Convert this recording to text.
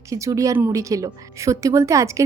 খিচুড়ি আর মুড়ি খেলো। সত্যি বলতে আজকের